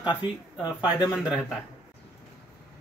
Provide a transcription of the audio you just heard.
काफ़ी फ़ायदेमंद रहता है।